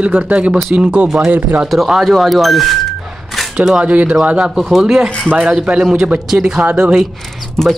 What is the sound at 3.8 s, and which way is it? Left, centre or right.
Speech, right.